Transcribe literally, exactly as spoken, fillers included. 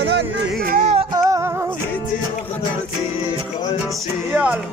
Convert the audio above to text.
جيتي وغدرتي كل شي. يلا.